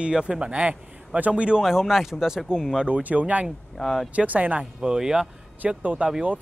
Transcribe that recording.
Phiên bản E. Và trong video ngày hôm nay chúng ta sẽ cùng đối chiếu nhanh chiếc xe này với chiếc Toyota Vios.